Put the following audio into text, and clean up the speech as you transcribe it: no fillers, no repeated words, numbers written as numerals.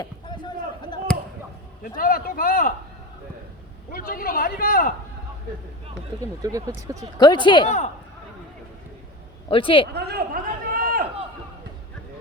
괜찮아, 또 가. 오른쪽으로 많이 가. 못 들게 못 들게. 그렇지 그렇지. 그렇지. 옳지. 받아줘, 받아줘.